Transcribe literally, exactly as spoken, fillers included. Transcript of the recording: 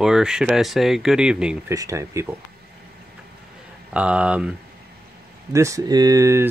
Or should I say good evening, fish tank people. Um, this is